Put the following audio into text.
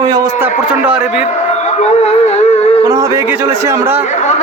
অবস্থা, প্রচণ্ড হারে ভিড়। কোনোভাবে এগিয়ে চলেছি আমরা।